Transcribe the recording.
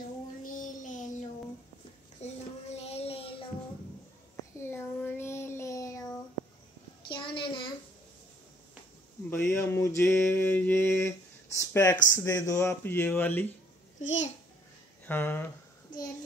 खिलौने ले लो, खिलौने ले लो, खिलौने ले लो। क्या लेना है? भैया मुझे ये स्पेक्स दे दो आप, ये वाली। ये? हाँ। ये।